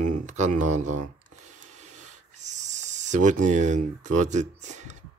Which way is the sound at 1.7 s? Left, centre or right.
Right.